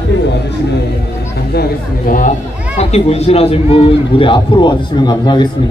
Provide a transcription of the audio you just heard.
앞으로 와주시면 감사하겠습니다. 사키 문신하신 분 무대 앞으로 와주시면 감사하겠습니다.